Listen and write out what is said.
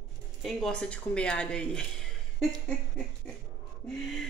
Quem gosta de comer alho aí?